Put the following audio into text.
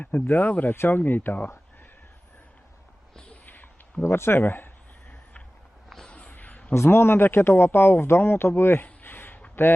Dobra, ciągnij to. Zobaczymy. Z monet, jakie to łapało w domu, to były te.